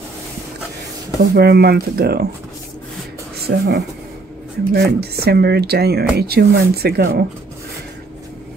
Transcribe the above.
Over a month ago. So, December, January, 2 months ago.